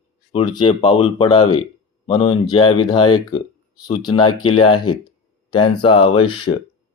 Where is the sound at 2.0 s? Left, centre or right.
Centre.